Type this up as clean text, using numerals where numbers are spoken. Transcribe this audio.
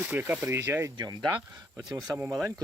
Яка приїжджає днем, да? Оцьому саму маленьку.